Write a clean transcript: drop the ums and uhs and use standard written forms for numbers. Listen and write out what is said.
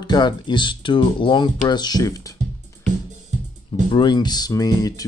Shortcut is to long press shift. Brings me to